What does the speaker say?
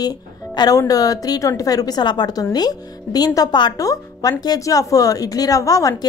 Around 325 rupees అలా పడుతుంది. దీంతో పాటు 1 kg of idli రవ్వ, 1 kg.